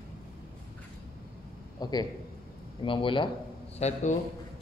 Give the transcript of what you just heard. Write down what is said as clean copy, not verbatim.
Okey. Imam bola. 1.